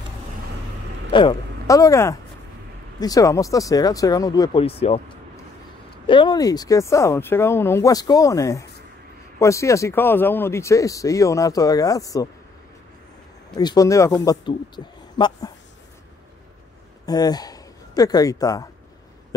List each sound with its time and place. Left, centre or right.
1.1 s speech: centre
6.0 s speech: centre
13.6 s speech: centre
17.0 s speech: centre